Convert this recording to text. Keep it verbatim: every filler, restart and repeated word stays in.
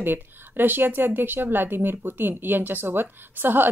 रशियाचे अध्यक्ष Vladimir Putin यांच्यासोबत सह.